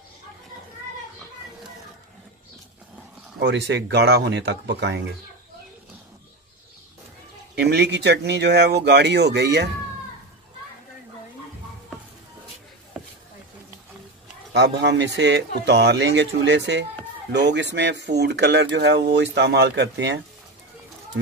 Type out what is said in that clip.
और इसे गाढ़ा होने तक पकाएंगे। इमली की चटनी जो है वो गाढ़ी हो गई है। अब हम इसे उतार लेंगे चूल्हे से। लोग इसमें फूड कलर जो है वो इस्तेमाल करते हैं।